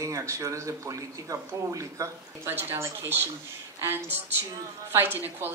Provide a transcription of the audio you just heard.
Acciones de política pública. Budget allocation and to fight inequality.